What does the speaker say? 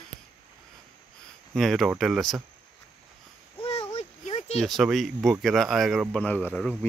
यहाँ एउटा होटल रहेछ। यो सबै बोकेर आएको बनाएको घरहरू।